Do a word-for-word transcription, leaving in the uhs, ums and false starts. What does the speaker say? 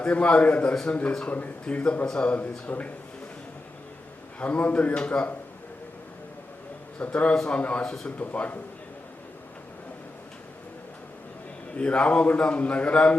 అదే మాదిరిగా దర్శనం చేసుకొని, తీర్థ ప్రసాదాలు తీసుకొని, హనుమంతుడి యొక్క సత్యనారాయణ స్వామి ఆశీస్సులతో పాటు ఈ రామగుండం నగరాన్ని.